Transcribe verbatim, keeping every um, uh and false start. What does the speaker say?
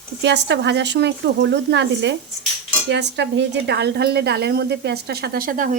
পেঁয়াজটা ভাজার সময় একটু হলুদ না দিলে পেঁয়াজটা ভেজে ডাল ঢাললে ডালের মধ্যে পেঁয়াজটা সাদা সাদা হয়ে।